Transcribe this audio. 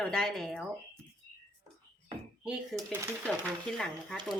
เราได้แล้ว นี่คือเป็นชิ้นส่วนของชิ้นหลังนะคะตัว